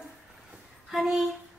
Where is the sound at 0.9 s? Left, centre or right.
Centre.